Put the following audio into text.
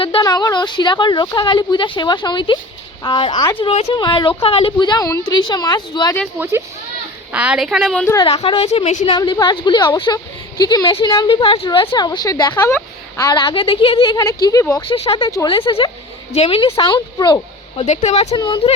অযোধ্যানগর ও শিরাকোল রক্ষাকালী পূজা সেবা সমিতি। আর আজ রয়েছে মায়ের রক্ষাকালী পূজা 29শে মার্চ 2025। আর এখানে বন্ধুরা রাখা রয়েছে মেশিন অ্যাম্পলিফায়ার্সগুলি। অবশ্য কী কী মেশিন অ্যাম্পলিফায়ার্স রয়েছে অবশ্যই দেখাবো। আর আগে দেখিয়ে দিই এখানে কী কী বক্সের সাথে চলে এসেছে। Gemini sound pro দেখতে পাচ্ছেন বন্ধুরা।